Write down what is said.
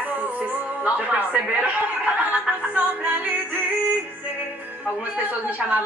Vocês já perceberam? Algumas pessoas me chamavam.